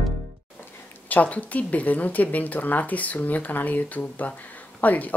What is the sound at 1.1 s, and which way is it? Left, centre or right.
A woman's voice, left.